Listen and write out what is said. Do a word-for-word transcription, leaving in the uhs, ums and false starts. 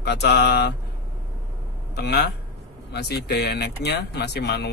Kaca tengah masih daya naiknya masih manual.